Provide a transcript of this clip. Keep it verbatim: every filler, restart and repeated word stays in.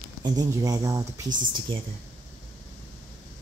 And then you add all the pieces together.